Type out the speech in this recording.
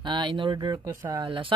In order ko sa Lazada.